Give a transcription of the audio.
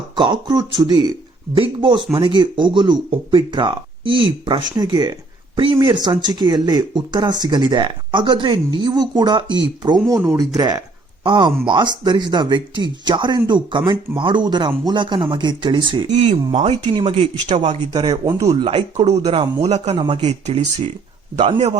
Cockroach Sudeep big boss ಮನೆಗೆ ಹೋಗಲು ಒಪ್ಪಿಟ್ರ? ಈ ಪ್ರಶ್ನೆಗೆ ಪ್ರೀಮಿಯರ್ ಸಂಚಿಕೆಯಲ್ಲೇ ಉತ್ತರ ಸಿಗಲಿದೆ. ಹಾಗಾದ್ರೆ ನೀವು ಕೂಡ ಈ ಪ್ರೋಮೋ ನೋಡಿದ್ರೆ ಆ ಮಾಸ್ಕ್ ಧರಿಸಿದ ವ್ಯಕ್ತಿ ಯಾರೆಂದು ಕಮೆಂಟ್ ಮಾಡುವುದರ ಮೂಲಕ ನಮಗೆ ತಿಳಿಸಿ. ಈ ಮಾಹಿತಿ ನಿಮಗೆ ಇಷ್ಟವಾಗಿದ್ದರೆ ಒಂದು ಲೈಕ್ ಕೊಡುವುದರ ಮೂಲಕ ನಮಗೆ ತಿಳಿಸಿ. ಧನ್ಯವಾದ.